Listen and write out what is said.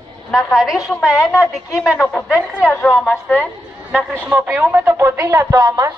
Να χαρίσουμε ένα αντικείμενο που δεν χρειαζόμαστε, να χρησιμοποιούμε το ποδήλατό μας.